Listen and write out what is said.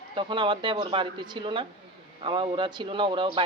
তখন আমার দেবর বাড়িতে ছিল না, আমার ওরা ছিল না, ওরাও।